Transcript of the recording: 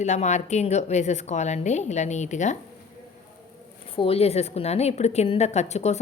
ఇలా మార్కింగ్ వేసేసుకోవాలండి. ఇలా నీట్గా ఫోల్డ్ చేసేసుకున్నాను. ఇప్పుడు కింద ఖర్చు కోసం.